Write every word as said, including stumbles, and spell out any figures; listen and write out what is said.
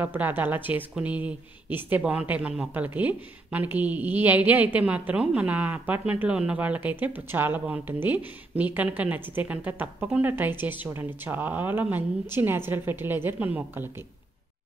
అప్పుడు అది అలా చేసుకుని ఇస్తే బాగుంటాయి మన మొక్కలకి. మనకి ఈ ఐడియా అయితే మాత్రం మన అపార్ట్మెంట్లో ఉన్న వాళ్ళకైతే చాలా బాగుంటుంది. మీకు కనుక నచ్చితే కనుక తప్పకుండా ట్రై చేసి చూడండి. చాలా మంచి న్యాచురల్ ఫెర్టిలైజర్ మన మొక్కలకి.